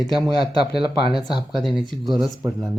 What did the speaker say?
त्यामुळे आता आपल्याला पाण्याचा हपका देण्याची गरज पडणार नाही.